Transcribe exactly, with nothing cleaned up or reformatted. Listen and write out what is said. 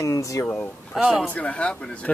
Zero. Oh. So what's gonna happen is.